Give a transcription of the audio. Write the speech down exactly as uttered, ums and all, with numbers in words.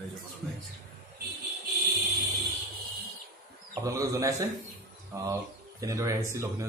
জগতলৈ আহিছে। আপোনালোকক জনাইছে কেনেদৰে আহিছিল অভিনয়।